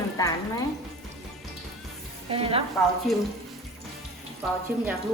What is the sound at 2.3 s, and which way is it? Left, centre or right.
Speech, right.